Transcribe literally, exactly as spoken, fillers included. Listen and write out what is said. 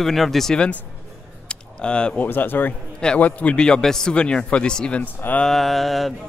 Souvenir of this event? Uh, what was that, sorry? Yeah, what will be your best souvenir for this event? Uh,